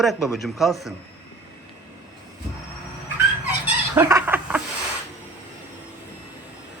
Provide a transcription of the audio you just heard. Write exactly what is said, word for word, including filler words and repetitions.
Bırak babacığım, kalsın.